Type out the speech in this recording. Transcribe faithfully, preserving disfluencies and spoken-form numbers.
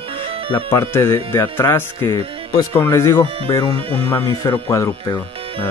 La parte de, de atrás que, pues como les digo, ver un, un mamífero cuadrúpedo.